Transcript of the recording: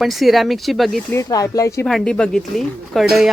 आपण सिरामिकची बघितली, ट्रायप्लायची भांडी बघितली, कढया.